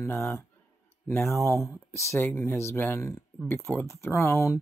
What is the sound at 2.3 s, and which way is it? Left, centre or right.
Speech, left.